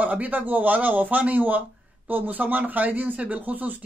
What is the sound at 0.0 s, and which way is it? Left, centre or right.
A man's voice, right.